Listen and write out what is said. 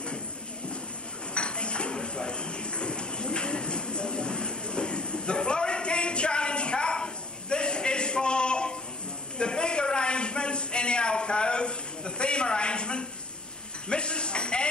The Floriking Challenge Cup. This is for the big arrangements in the alcoves, the theme arrangement. Mrs.